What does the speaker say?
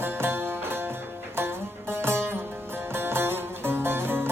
(no speech)